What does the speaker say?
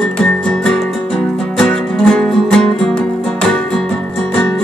(no speech)